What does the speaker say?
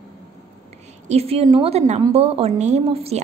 If you know the number or name of the